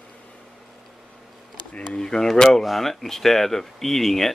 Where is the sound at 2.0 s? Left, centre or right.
Centre.